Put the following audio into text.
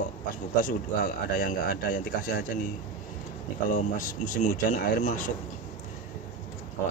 Pas buka sudah ada yang nggak ada, yang dikasih aja nih. Ini kalau mas musim hujan air masuk. Kalau